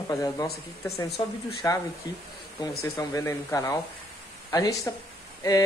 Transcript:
Rapaziada, nossa, aqui que tá saindo só vídeo chave aqui, como vocês estão vendo aí no canal. A gente tá.